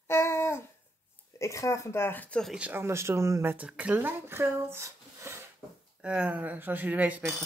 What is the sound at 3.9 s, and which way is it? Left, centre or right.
Speech, right.